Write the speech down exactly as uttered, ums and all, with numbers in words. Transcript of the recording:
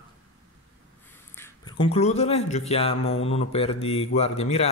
Per concludere giochiamo un uno per di Guardia Miranda.